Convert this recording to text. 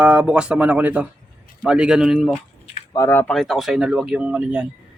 Bukas naman ako nito. Bali ganunin mo para pakita ko sa iyo na luwag yung ano niyan.